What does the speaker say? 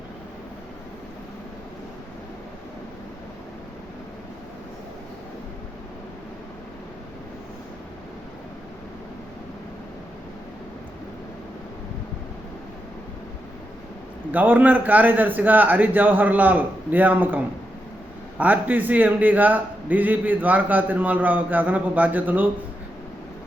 Governor కార్యదర్శిగా హరి జవహర్లాల్ నియామకం. RTC ఎండీగా DGP Dwaraka తిరుమలరావుకి అదనపు బాధ్యతలు.